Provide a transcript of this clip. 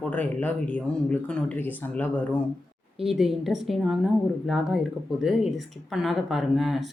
போடுற எல்லா வீடியோவும் உங்களுக்கு நோட்டிஃபிகேஷனில் வரும். இது இன்ட்ரெஸ்டிங்கான ஒரு விலாகாக இருக்க போது, இது ஸ்கிப் பண்ணாத பாருங்கள்.